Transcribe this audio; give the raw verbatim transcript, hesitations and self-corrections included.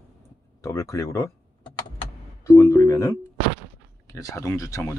더블 클릭으로 두 번 누르면은 자동 주차 모드.